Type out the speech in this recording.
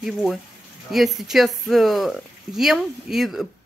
Его. Да. Я сейчас ем и.